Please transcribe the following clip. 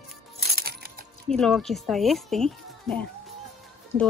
Y luego aquí está este, vean.